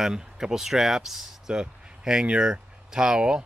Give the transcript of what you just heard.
A couple straps to hang your towel.